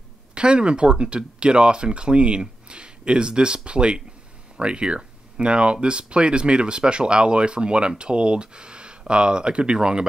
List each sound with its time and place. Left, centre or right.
0.3 s speech: right